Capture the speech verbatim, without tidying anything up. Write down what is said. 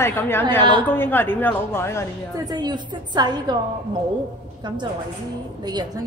係咁樣嘅，係啊老公應該係點樣，老婆應該係點樣。即係即係要 fit 晒呢個帽，咁就為之你嘅人生。